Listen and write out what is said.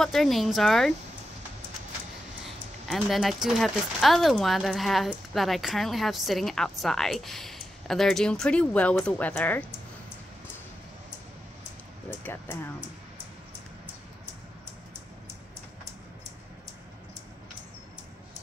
What their names are. And then I do have this other one that I currently have sitting outside. They're doing pretty well with the weather. Look at them.